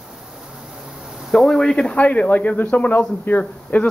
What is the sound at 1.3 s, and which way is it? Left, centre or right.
Speech, centre.